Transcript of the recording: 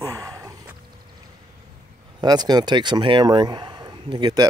That's going to take some hammering to get that